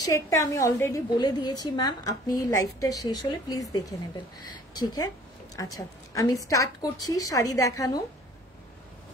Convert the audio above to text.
শেডটা আমি অলরেডি বলে দিয়েছি ম্যাম, আপনি লাইভটা শেষ হলে প্লিজ দেখে নেবেন, ঠিক আছে? আচ্ছা, আমি স্টার্ট করছি শাড়ি দেখানো।